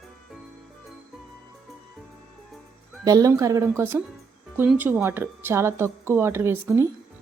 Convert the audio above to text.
బెల్లం కరగడం కోసం కొంచెం వాటర్, చాలా తక్కువ వాటర్ వేసుకుని.